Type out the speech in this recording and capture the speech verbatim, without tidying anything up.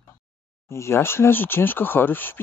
Jaś leży ciężko chory w szpitalu.